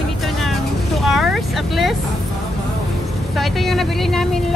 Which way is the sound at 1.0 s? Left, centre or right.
Centre.